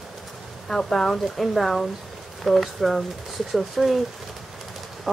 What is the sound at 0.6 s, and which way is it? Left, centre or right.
Speech, centre.